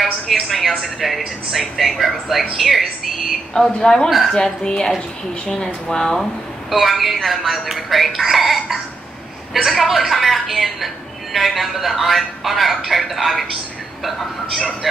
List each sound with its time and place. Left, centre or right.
0.0 s speech: centre
3.8 s speech: centre
6.7 s speech: centre